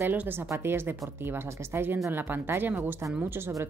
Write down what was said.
Modelos de zapatillas deportivas, las que estáis viendo en la pantalla me gustan mucho, sobre